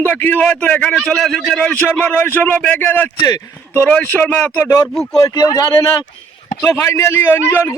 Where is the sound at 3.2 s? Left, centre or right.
Left.